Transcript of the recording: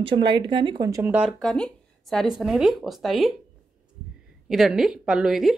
కొంచెం లైట్ కానీ కొంచెం డార్క్ కానీ శారీస్ అనేది వస్తాయి. ఇదండి పళ్ళు. ఇది.